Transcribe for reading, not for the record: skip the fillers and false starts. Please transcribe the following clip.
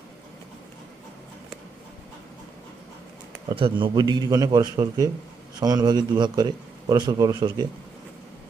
অর্থাৎ 90 ডিগ্রি কোণে পরস্পরকে সমান ভাগে দুভাগ করে, পরস্পর পরস্পরকে।